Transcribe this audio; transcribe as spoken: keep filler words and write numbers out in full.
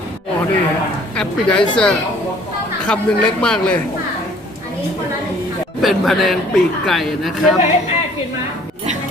โอ้นี่ appetizer คำหนึ่งเล็กมากเลย เป็นพะแนงปีกไก่นะครับ แม่กินไหม